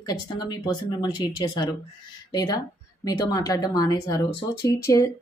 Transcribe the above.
ఖచ్చితంగా మీ పర్సన్ మిమ్మల్ని చీట్ చేశారు, లేదా మీతో మాట్లాడడం మానేశారు. So cheat